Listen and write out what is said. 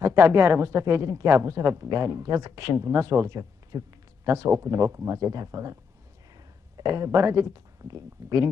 Hatta bir ara Mustafa'ya dedim ki ya Mustafa, yani yazık şimdi bu nasıl olacak? Türk nasıl okunur okunmaz eder falan. Bana dedi ki, benim